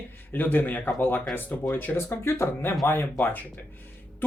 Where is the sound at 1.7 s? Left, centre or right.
Left.